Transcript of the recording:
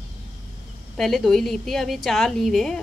पहले 2 ही लीव थी, अब ये 4 लीव है।